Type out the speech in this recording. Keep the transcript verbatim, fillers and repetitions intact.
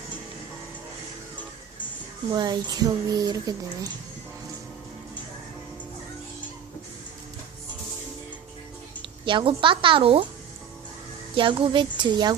뭐야, 저 위에 이렇게 되네. 야구 빠따로? 야구 배트, 야구.